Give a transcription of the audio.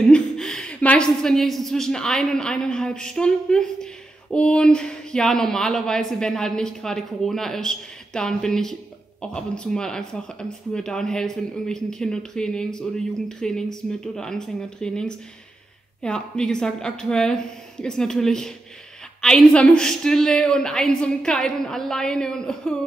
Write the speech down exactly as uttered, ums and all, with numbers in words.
Meistens trainiere ich so zwischen ein und eineinhalb Stunden. Und ja, normalerweise, wenn halt nicht gerade Corona ist, dann bin ich auch ab und zu mal einfach ähm, früher da und helfe in irgendwelchen Kindertrainings oder Jugendtrainings mit oder Anfängertrainings. Ja, wie gesagt, aktuell ist natürlich einsame Stille und Einsamkeit und alleine und oh.